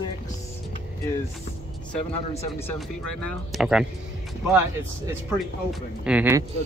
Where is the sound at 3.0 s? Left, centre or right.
Left.